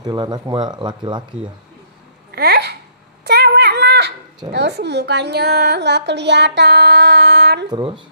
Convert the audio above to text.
Kuntilanak mah laki-laki ya? Cewek lah. Cewek. Terus mukanya nggak kelihatan. Terus?